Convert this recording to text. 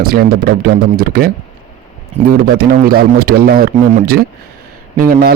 இந்த ப்ராப்பர்ட்டி வந்து அமைஞ்சிருக்கு. இந்த வீடு பார்த்தீங்கன்னா உங்களுக்கு ஆல்மோஸ்ட் எல்லா ஒர்க்குமே முடிஞ்சு நீங்கள் 4